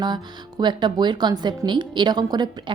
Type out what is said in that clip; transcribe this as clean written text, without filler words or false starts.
খুব একটা বইয়ের কনসেপ্ট নেই। এরকম করে।